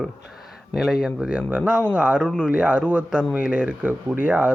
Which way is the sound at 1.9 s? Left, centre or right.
Right.